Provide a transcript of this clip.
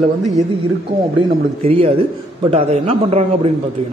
வந்து எது இருக்கும் அப்படின்னு நம்மளுக்கு தெரியாது. பட் அதை என்ன பண்ணுறாங்க அப்படின்னு பார்த்தீங்கன்னா.